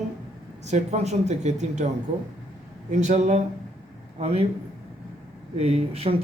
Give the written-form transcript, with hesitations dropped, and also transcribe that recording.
Set function থেকে তিনটা অঙ্ক। ইনশাল্লাহ আমি এই।